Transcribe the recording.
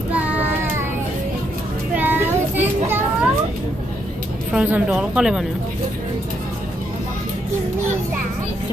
Buy Frozen doll. Frozen doll कसले भन्यो?